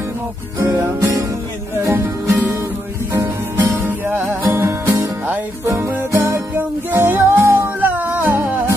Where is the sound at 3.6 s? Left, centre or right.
Right.